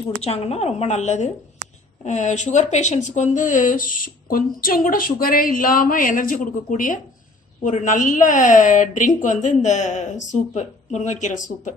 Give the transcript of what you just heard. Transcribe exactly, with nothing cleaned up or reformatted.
குடித்தாங்கன்னா ரொம்ப நல்லது. சுகர் பேஷண்ட்ஸுக்கு வந்து கொஞ்சம் கூட சுகரே இல்லாமல் எனர்ஜி கொடுக்கக்கூடிய ஒரு நல்ல ட்ரிங்க் வந்து இந்த சூப்பு, முருங்கைக்கீரை சூப்பு.